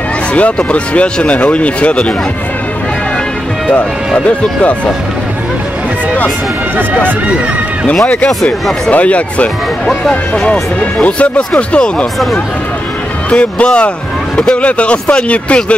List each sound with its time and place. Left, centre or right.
0.3 s speech: left
4.3 s speech: left
7.8 s speech: centre
8.9 s speech: left
13.3 s speech: left